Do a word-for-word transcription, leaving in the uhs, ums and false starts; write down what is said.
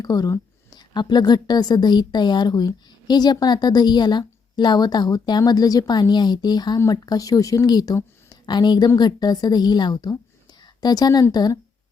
करून आपलं घट्ट असं दही तयार होईल. हे जे आपण आता दही याला लावत आहोत त्यामधलं जे पाणी आहे ते हा मटका शोषून घेतो आणि एकदम घट्ट असं दही लावतो. त्याच्यानंतर.